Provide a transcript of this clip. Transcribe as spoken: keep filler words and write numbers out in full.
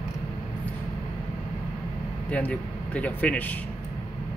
Then you click on finish.